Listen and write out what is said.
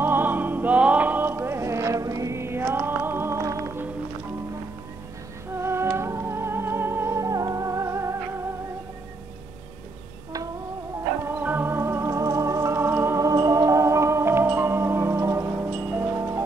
The very young.